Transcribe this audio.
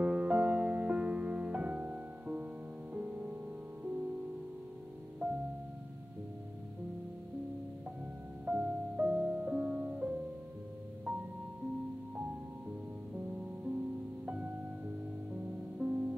(no speech)